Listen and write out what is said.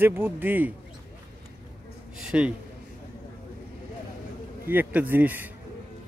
যে বুদ্ধি, সেই কি একটা জিনিস।